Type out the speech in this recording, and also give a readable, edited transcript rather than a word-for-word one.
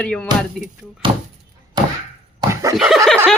માર દીધું.